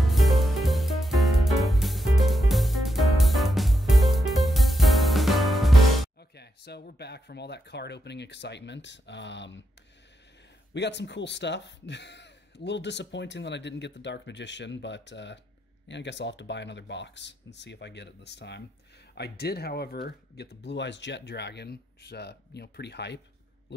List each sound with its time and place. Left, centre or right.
0.0 s music: centre
6.3 s speech: left
10.7 s speech: left